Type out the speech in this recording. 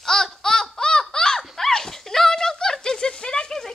¡Oh, oh, oh, oh! ¡Ay! No, no cortes, espera que me